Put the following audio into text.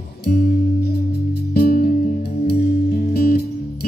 (no speech)